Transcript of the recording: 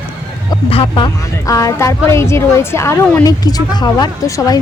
ভাপা, আর তারপরে এই যে রয়েছে আরও অনেক কিছু খাবার। তো সবাই।